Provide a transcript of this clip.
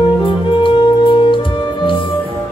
(no speech)